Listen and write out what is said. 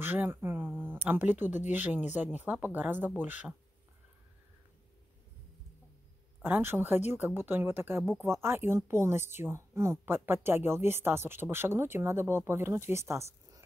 Уже амплитуда движений задних лапок гораздо больше. Раньше он ходил, как будто у него такая буква А, и он полностью, ну, подтягивал весь таз. Вот чтобы шагнуть, им надо было повернуть весь таз.